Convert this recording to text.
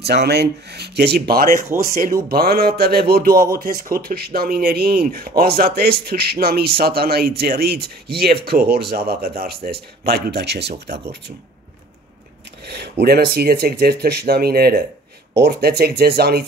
Ամեն։ Քեզի բարեխոսելու բան ա տվել, որ դու աղոթես քո թշնամիներին, ազատես թշնամի սատանայի ձեռից եւ քո հոր զավակը դարձնես, բայց դու դա չես օգտագործում։ Ուրեմն սիրեցեք ձեր թշնամիները, օրհնեցեք ձեզ։